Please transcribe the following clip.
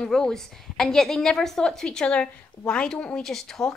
Rose, and yet they never thought to each other, why don't we just talk